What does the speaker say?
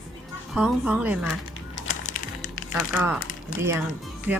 พ้องพ้องเลยมา แล้วก็เรียงเรียบ